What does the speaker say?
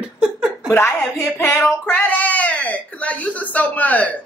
But I have hit pan on credit because I use it so much.